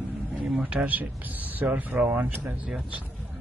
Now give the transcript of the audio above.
این موترش بسیار فراوان شده، زیاد شده.